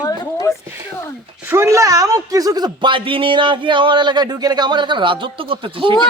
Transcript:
শুনলাম কিছু কিছু বাদিনী নাকি আমার এলাকায় ঢুকে নাকি আমার এলাকায় রাজত্ব করতেছে, সে কি?